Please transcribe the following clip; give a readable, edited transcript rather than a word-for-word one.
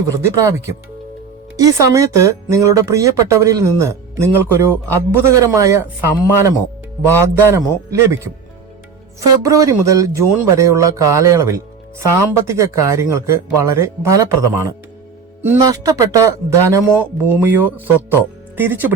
വൃദ്ധി പ്രാപിക്കും. ഈ സമയത്ത് നിങ്ങളുടെ പ്രിയപ്പെട്ടവരിൽ നിന്ന് നിങ്ങൾക്കൊരു അത്ഭുതകരമായ സമ്മാനമോ വാഗ്ദാനമോ ലഭിക്കും. ഫെബ്രുവരി മുതൽ ജൂൺ വരെയുള്ള കാലയളവിൽ സാമ്പത്തിക കാര്യങ്ങൾക്ക് വളരെ ഫലപ്രദമാണ്. നഷ്ടപ്പെട്ട ധനമോ ഭൂമിയോ സ്വത്തോ തിരിച്ചു.